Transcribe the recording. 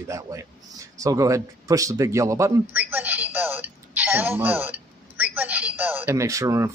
That way. So go ahead, push the big yellow button. Frequency mode. Channel mode. Frequency mode. And make sure we're in